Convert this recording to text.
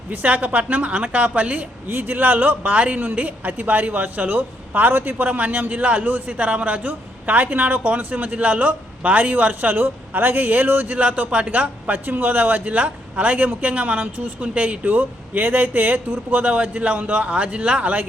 విశాఖపట్నం, అనకాపల్లి ఈ జిల్లాల్లో భారీ నుండి అతి భారీ వర్షాలు. పార్వతీపురం మన్యం జిల్లా, అల్లూరి సీతారామరాజు, కాకినాడ, కోనసీమ జిల్లాల్లో భారీ వర్షాలు. అలాగే ఏలూరు జిల్లాతో పాటుగా పశ్చిమ గోదావరి జిల్లా, అలాగే ముఖ్యంగా మనం చూసుకుంటే ఇటు ఏదైతే తూర్పుగోదావరి జిల్లా ఉందో ఆ జిల్లా, అలాగే.